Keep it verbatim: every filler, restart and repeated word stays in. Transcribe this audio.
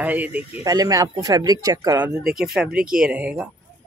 है। ये देखिए, पहले मैं आपको फैब्रिक चेक करा दूँ। देखिए फैब्रिक ये रहेगा।